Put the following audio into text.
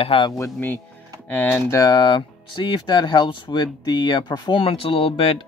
I have with me, and see if that helps with the performance a little bit.